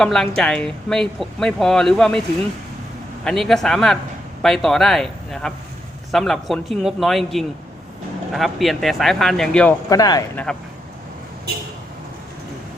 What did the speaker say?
กำลังใจไม่พอหรือว่าไม่ถึง อันนี้ก็สามารถไปต่อได้นะครับสำหรับคนที่งบน้อยจริงๆนะครับ เปลี่ยนแต่สายพานอย่างเดียวก็ได้นะครับ